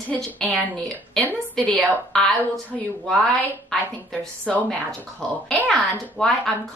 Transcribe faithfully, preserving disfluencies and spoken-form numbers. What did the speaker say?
Vintage and new. In this video, I will tell you why I think they're so magical and why I'm